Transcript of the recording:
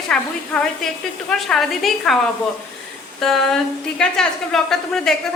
সাবুই খাওয়াইতে একটু একটু করে সারাদিনই খাওয়াবো। তো ঠিক আছে, আজকে ব্লগটা তোমরা দেখতে।